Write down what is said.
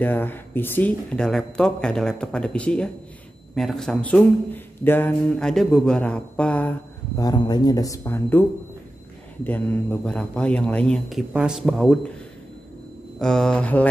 Ada PC, ada laptop, ada PC ya, merek Samsung, dan ada beberapa barang lainnya, ada spanduk dan beberapa yang lainnya, kipas, baut,